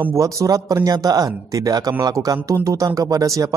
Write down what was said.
Membuat surat pernyataan tidak akan melakukan tuntutan kepada siapa.